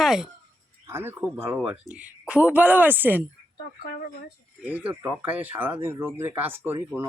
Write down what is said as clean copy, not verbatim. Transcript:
আমি খুব ভালোবাসি। খুব ভালোবাসেন। এই তো টক খাইয়ে সারাদিন রোদ্রে কাজ করি, কোনো।